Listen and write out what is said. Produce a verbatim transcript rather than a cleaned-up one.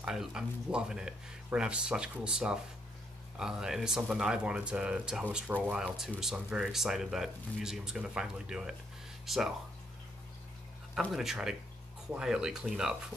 I, I'm loving it. We're gonna have such cool stuff. Uh, and it's something I've wanted to, to host for a while too, so I'm very excited that the museum's gonna finally do it. So I'm gonna try to quietly clean up.